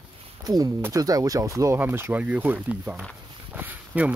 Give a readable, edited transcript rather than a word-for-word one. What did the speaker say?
父母就在我小时候他们喜欢约会的地方，因为我们。